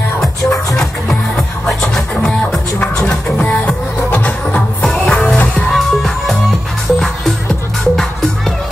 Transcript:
What you looking at? What you looking at? What you looking at? I'm